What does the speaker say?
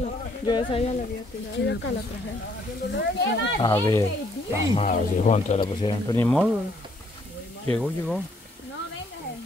Yo esa ya la había tirado y acá la traje. A ver, vamos, si juntos la pusieron, pero ni modo. Llegó, llegó. No, venga.